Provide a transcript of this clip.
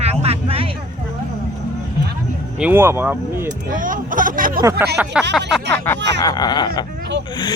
หางบัตรไว้ มีงัวบ่ครับ มี โอ้ ผู้ใดสิมาบริจาคงัว